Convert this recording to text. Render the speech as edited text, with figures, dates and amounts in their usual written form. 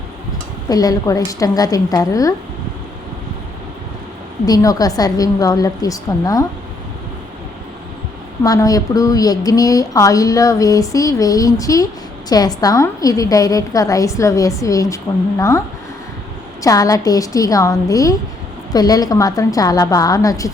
పిల్లలు కూడా ఇష్టంగా తింటారు. దీన్ని ఒక సర్వింగ్ బౌల్లోకి తీసుకుందాం. మనం ఎప్పుడు ఎగ్ని ఆయిల్లో వేసి వేయించి చేస్తాం. ఇది డైరెక్ట్గా రైస్లో వేసి వేయించుకుంటున్నాం. చాలా టేస్టీగా ఉంది. పిల్లలకి మాత్రం చాలా బాగా నచ్చుతుంది.